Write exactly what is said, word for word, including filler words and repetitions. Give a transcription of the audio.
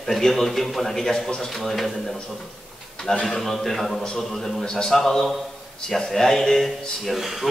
Perdiendo el tiempo en aquellas cosas que no dependen de nosotros. El árbitro no entrena con nosotros de lunes a sábado, si hace aire, si el club.